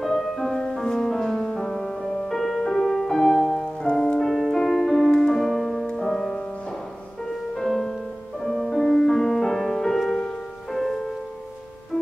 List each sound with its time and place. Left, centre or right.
0.0 s music: centre
3.9 s music: centre
7.5 s music: centre